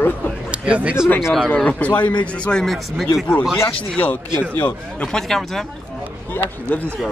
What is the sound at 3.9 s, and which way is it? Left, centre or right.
Speech, left.